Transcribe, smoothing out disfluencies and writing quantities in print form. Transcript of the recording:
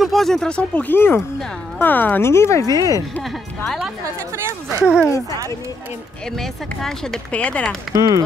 Não pode entrar só um pouquinho? Não. Ah, ninguém vai ver. Vai lá que vai ser preso, Zé. Essa caixa de pedra.